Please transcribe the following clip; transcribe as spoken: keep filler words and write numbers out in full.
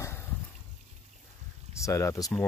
Set up. It's more.